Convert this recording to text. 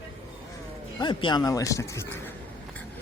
А п'яна вишня квітне.